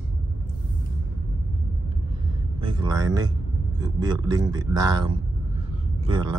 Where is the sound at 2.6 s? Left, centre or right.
Centre.